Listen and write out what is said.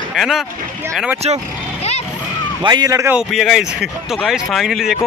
है ना, है ना बच्चों? भाई ये लड़का ओपी है गाइस। तो गाइस फाइनली देखो।